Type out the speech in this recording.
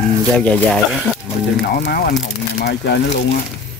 Dao dài dài đó. Mình chừng nổi máu anh hùng ngày mai chơi nó luôn á.